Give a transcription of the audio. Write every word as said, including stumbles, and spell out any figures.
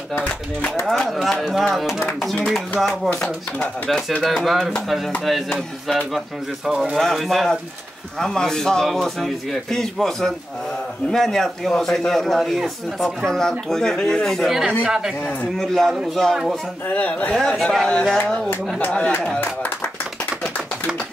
Rahmat. Umringiz uzoq bo'lsin. Rossiyadagi bari farzandlaringizni bizlar baxtimizga sog' omon bo'lsin. Rahmat. Hammasi sog' bo'lsin, tinch bo'lsin. Nima niyat qilgan bo'lsa niyatlari yetsin, topganlari to'yga bersin. Umrlari uzoq bo'lsin. Balla, o'g'lim, balla.